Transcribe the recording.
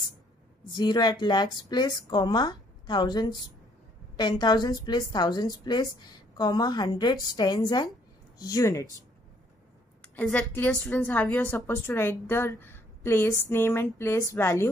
0 at lakhs place, comma, thousands, 10,000s place, thousands place, comma, hundreds, tens and units. Is that clear, students, how you are supposed to write the place name and place value?